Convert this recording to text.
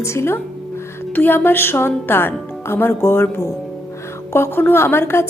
ছিল, তুই আমার সন্তান, আমার গর্ব, কখনো আমার কাছে।